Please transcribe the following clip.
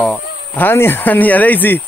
Ania, Ania Daisy.